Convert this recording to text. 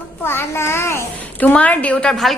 পোৱা নাই। তোমাৰ দেউতাৰ ভাল।